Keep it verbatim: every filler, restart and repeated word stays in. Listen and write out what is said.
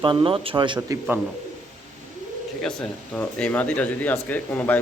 তিপ্পান্ন ছয়শো তিপ্পান্ন, ঠিক আছে। তো এই মাদিটা যদি আজকে কোনো ভাই।